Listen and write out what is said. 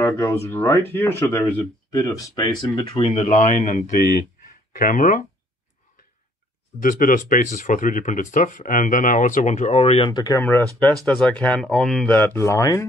Goes right here, so there is a bit of space in between the line and the camera. This bit of space is for 3D printed stuff, and then I also want to orient the camera as best as I can on that line.